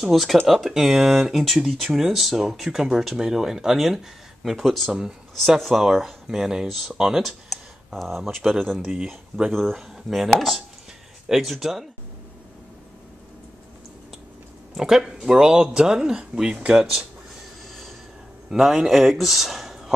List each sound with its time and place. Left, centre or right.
0.0 s speech: centre
8.9 s speech: centre
9.5 s speech: centre
14.8 s speech: centre
18.5 s speech: centre